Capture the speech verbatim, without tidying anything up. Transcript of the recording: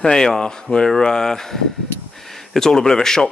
There you are. We're, uh, it's all a bit of a shock.